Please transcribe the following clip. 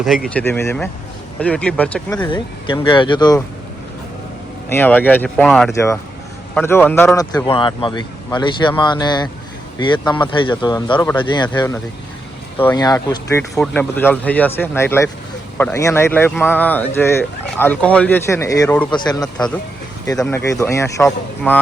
થઈ ગઈ છે ધીમે ધીમે. હજુ એટલી ભરચક નથી થઈ, કેમ કે હજુ તો અહીંયા વાગ્યા છે 7:45 જેવા. પણ જો અંધારો નથી થયો 7:45માં બી. મલેશિયામાં અને વિયેતનામમાં થઈ જતો અંધારો, પણ હજી અહીંયા થયો નથી. તો અહીંયા આખું સ્ટ્રીટ ફૂડ ને બધું ચાલુ થઈ જશે, નાઇટ લાઈફ. પણ અહીંયા નાઇટ લાઈફમાં જે આલ્કોહોલ જે છે ને, એ રોડ ઉપર સેલ નથી થતું, એ તમને કહી દઉં. અહીંયા શોપમાં.